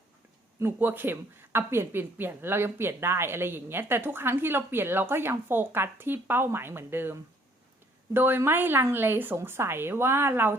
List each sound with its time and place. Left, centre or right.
0.6 s speech: right